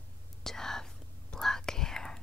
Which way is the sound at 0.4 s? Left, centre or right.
Centre.